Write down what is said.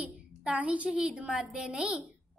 तां ही शहीद मरदे नेईं।